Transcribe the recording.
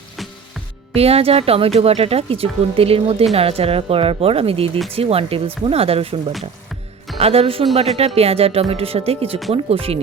পেঁয়াজ আর টমেটো বাটাটা কিছুক্ষণ তেলের মধ্যে নাড়াচাড়া করার পর আমি দিয়ে দিচ্ছি 1 টেবিল স্পুন আদা রসুন বাটা। আদা রসুন বাটাটা পেঁয়াজ আর টমেটোর সাথে কিছুক্ষণ কষিয়ে।